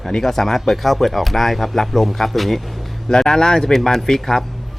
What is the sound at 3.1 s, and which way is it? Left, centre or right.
Speech, left.